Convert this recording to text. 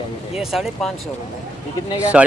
ये 550 रुपये। ये कितने का?